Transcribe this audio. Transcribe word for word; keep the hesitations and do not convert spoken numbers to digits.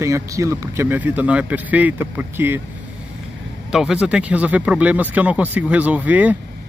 Tenho aquilo, porque a minha vida não é perfeita, porque talvez eu tenha que resolver problemas que eu não consigo resolver.